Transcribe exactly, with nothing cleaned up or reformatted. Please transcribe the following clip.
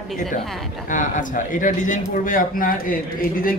এটা। হ্যাঁ, এটা। আচ্ছা, এটা ডিজাইন পড়বে আপনার, এই ডিজাইন।